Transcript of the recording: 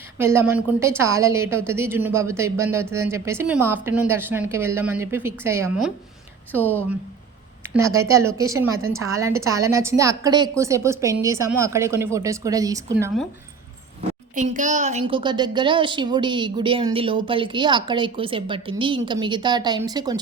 వెళ్దాం అనుకుంటే చాలా లేట్ అవుతుంది, జున్ను బాబుతో ఇబ్బంది అవుతుంది అని చెప్పేసి మేము ఆఫ్టర్నూన్ దర్శనానికి వెళ్దామని చెప్పి ఫిక్స్ అయ్యాము. సో నాకైతే ఆ లొకేషన్ మాత్రం చాలా అంటే చాలా నచ్చింది. అక్కడే ఎక్కువసేపు స్పెండ్ చేసాము, అక్కడే కొన్ని ఫొటోస్ కూడా తీసుకున్నాము. ఇంకా ఇంకొక దగ్గర శివుడి గుడి ఉంది లోపలికి, అక్కడ ఎక్కువసేపు పట్టింది. ఇంకా మిగతా టైమ్స్ కొంచెం.